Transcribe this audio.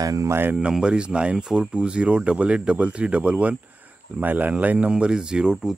And my number is 9420883311. My landline number is 02.